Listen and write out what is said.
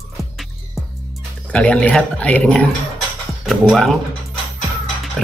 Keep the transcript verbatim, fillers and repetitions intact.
Kalian lihat airnya terbuang.